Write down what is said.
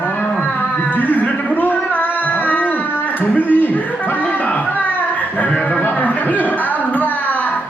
9, 12, 12? అబ్బా.